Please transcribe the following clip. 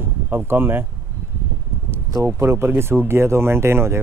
अब कम है, तो ऊपर ऊपर की सूख गया तो मेंटेन हो जाएगा।